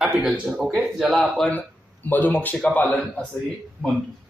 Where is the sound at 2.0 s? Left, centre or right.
Left.